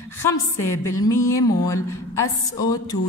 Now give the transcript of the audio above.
5% مول SO2.